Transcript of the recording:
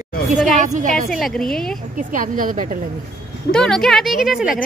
तो गाइस कैसे लग रही है ये? किसके हाथ में ज्यादा बेटर लगी? दोनों के हाथ एक ही जैसे लग रहे।